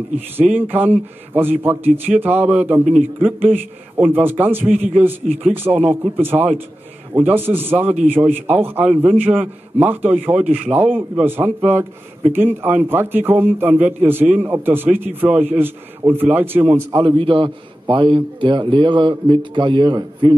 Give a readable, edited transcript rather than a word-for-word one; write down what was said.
Ich sehen kann, was ich praktiziert habe, dann bin ich glücklich. Und was ganz wichtig ist, ich krieg's auch noch gut bezahlt. Und das ist eine Sache, die ich euch auch allen wünsche. Macht euch heute schlau übers Handwerk, beginnt ein Praktikum, dann werdet ihr sehen, ob das richtig für euch ist. Und vielleicht sehen wir uns alle wieder bei der Lehre mit Karriere. Vielen